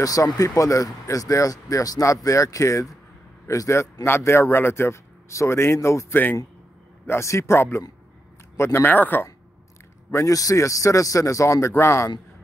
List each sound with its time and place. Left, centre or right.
0.0 s speech: left
8.8 s speech: left
10.1 s speech: left